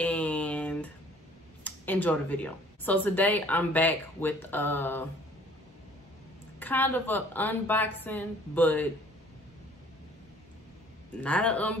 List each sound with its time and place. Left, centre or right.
0.0 s a sound: centre
1.6 s speech: centre
6.6 s speech: centre
11.1 s speech: centre